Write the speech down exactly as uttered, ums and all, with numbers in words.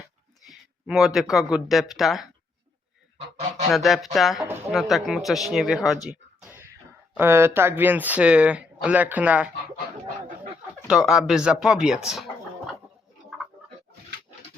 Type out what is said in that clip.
Młody kogut depta. Nadepta, no tak mu coś nie wychodzi. E, tak więc y, lek na to, aby zapobiec.